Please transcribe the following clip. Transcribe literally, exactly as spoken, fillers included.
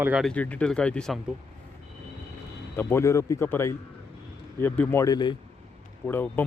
मला गाडीची डिटेल काय ती सांगतो. तर बोलेरो पिकअप राहील, एफ बी मॉडेल आहे. पुढं.